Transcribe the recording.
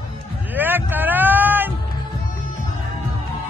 ये करण.